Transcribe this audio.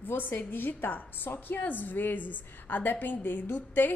você digitar. Só que às vezes, a depender do texto